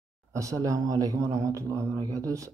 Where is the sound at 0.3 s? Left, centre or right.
Centre.